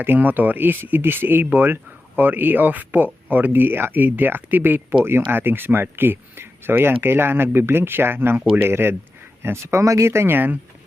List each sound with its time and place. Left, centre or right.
0.0 s speech: right
9.7 s speech: right
10.2 s speech: right